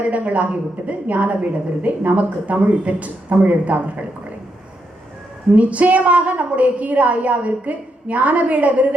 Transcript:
வருடங்கள் ஆகிவிட்டது ஞானபீட விருதை நமக்கு தமிழ் பெற்று தமிழ் எழுத்தாளர்களுக்கு வழங்கி. நிச்சயமாக நம்முடைய கீரா ஐயாவிற்கு ஞானபீட விருதை.